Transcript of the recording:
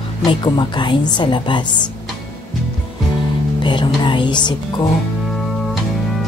May kumakain sa labas. Pero naisip ko,